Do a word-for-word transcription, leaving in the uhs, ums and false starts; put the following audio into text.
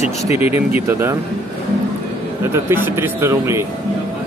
Четыре ринггита, да? Это тысяча триста рублей.